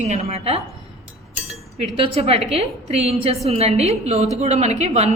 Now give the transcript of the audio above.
అనమాట. విడ్త్ వచ్చేపాటికి 3 ఇంచెస్ ఉందండి. లోతు కూడా మనకి 1.